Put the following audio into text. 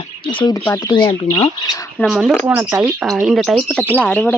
So இது பார்த்துட்டிங்க அப்படின்னா நம்ம வந்து போன இந்த தைப்பட்டத்தில் அறுவடை.